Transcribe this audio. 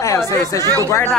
É, você ajudou a guardar.